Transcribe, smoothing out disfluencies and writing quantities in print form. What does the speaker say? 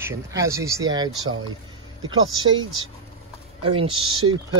As is the outside. The cloth seats are in super